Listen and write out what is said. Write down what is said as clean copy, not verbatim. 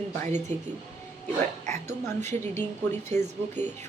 বাইরে থেকে। এবার এত মানুষের রিডিং করি ফেসবুকে।